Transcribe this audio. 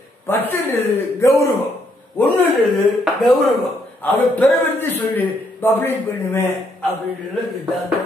10ன்றது கௌரவம், 1ன்றது கௌரவம். அதை பிறவர்த்தி சொல்லி பப்ளிக் பண்ணுவேன் அப்படின்னு.